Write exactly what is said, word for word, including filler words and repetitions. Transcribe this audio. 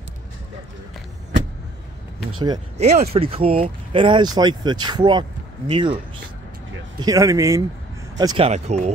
Let's look at it. And it's pretty cool. It has like the truck mirrors. Yes. You know what I mean? That's kinda cool.